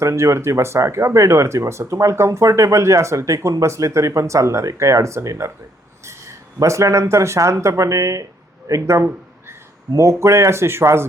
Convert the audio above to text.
सतरंजीवरती बसा किंवा बेडवरती बसा. तुम्हाला कम्फर्टेबल जे असेल, टेकून बसले तरी पण चालणार आहे, काही अडचण येणार नाही. बसल्यानंतर शांतपणे एकदम मोकळे असे श्वास.